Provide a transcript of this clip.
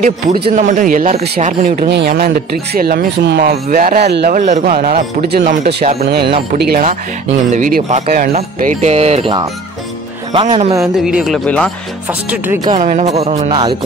Video பிடிச்சிருந்தா மட்டும் எல்லாருக்கும் ஷேர் பண்ணி விட்ருங்க. ஏன்னா இந்த ட்ரிக்ஸ் எல்லாமே சும்மா வேறு லெவலில் இருக்கும். அதனால் பிடிச்சிருந்தா மட்டும் ஷேர் பண்ணுங்கள். இல்லைன்னா பிடிக்கலனா நீங்கள் இந்த வீடியோ பார்க்கவே வேண்டாம், போயிட்டே இருக்கலாம். வாங்க நம்ம வந்து வீடியோக்குள்ளே போயிடலாம். ஃபஸ்ட்டு ட்ரிக்காக நம்ம என்ன பார்க்க போகிறோம்னா, அதுக்கு